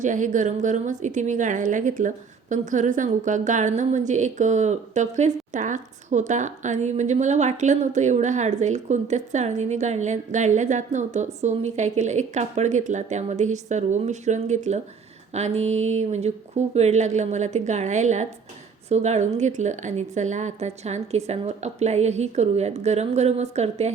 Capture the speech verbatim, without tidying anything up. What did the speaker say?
जे आहे गरम गरमच इथे मी गाळायला घेतलं. पण खरं सांगू का, गाळणं म्हणजे एक टफेस्ट टास्क होता आणि म्हणजे मला वाटलं नव्हतं एवढं हार्ड जाईल. कोणत्याच चाळणीने गाळल्या गाळल्या जात नव्हतं. सो मी काय केलं, एक कापड घेतला, त्यामध्ये हे सर्व मिश्रण घेतलं आणि म्हणजे खूप वेळ लागला मला ते गाळायलाच. सो गाळून घेतलं आणि चला आता छान केसांवर अप्लायही करूयात. गरम गरमच करते.